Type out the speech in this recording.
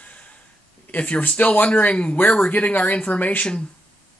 If you're still wondering where we're getting our information,